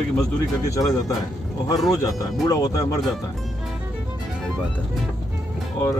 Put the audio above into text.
की मजदूरी करके चला जाता है और हर रोज आता है, बूढ़ा होता है, मर जाता है। सही बात है। और।